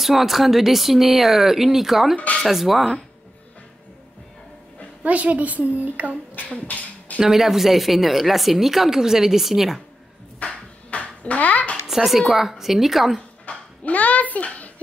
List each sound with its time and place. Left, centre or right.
0.0 s speech: centre
5.0 s a woman's voice: right
6.5 s a sound: left
7.2 s a woman's voice: centre
10.4 s a sound: left
11.9 s a woman's voice: centre
13.5 s babbling: left
13.8 s a child's voice: left